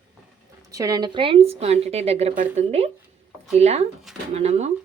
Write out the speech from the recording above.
చూడండి friends, quantity దగ్గర పడుతుంది. ఇలా మనము.